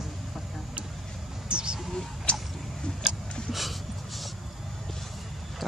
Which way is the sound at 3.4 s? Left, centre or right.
Centre.